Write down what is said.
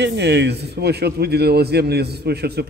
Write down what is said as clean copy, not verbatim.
И за свой счет выделила земли, и за свой счет все.